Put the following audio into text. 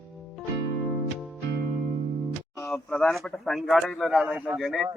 പ്രധാനപ്പെട്ട സംഘാടകരിൽ ഒരാളായിട്ടുള്ള ഗണേശ്.